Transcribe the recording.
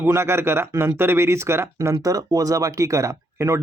गुणाकार करा, नंतर बेरीज करा, नंतर वजाबाकी करा. हे नोट.